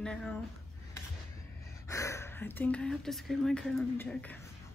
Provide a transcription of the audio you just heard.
Now, I think I have to scrape my car. Let me check.